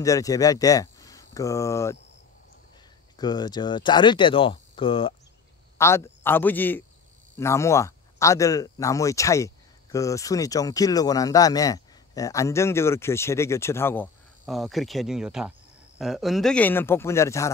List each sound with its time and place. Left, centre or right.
0.0 s speech: centre
3.2 s a man's voice: centre